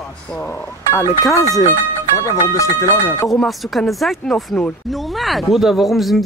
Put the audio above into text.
Boah, alle Kasim. Frag mal, warum das schlechte Laune hat. Warum hast du keine Seiten auf Null? Normal. Bruder, warum sind